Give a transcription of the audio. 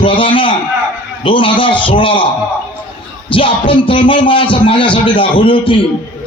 आशीर्वादानं 2016ला जी आपण तळमळ माझ्यासाठी दाखवली होती.